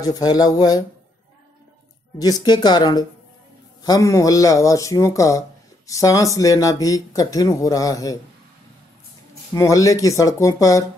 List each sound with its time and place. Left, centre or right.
0.0 s speech: centre
2.1 s speech: centre
9.5 s speech: centre